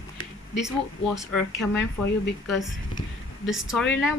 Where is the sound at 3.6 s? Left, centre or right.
Centre.